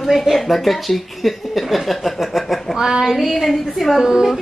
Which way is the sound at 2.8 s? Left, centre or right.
Centre.